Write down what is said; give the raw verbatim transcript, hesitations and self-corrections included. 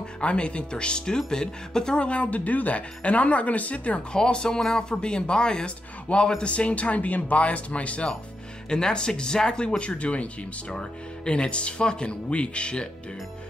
I may think they're stupid, but they're allowed to do that. And I'm not gonna sit there and call someone out for being biased while at the same time being biased myself. And that's exactly what you're doing, Keemstar. And it's fucking weak shit, dude.